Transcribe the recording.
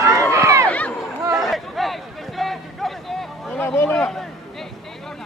Bola, bola.